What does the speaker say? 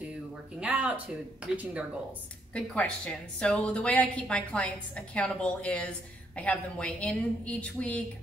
To working out, to reaching their goals? Good question. So the way I keep my clients accountable is I have them weigh in each week.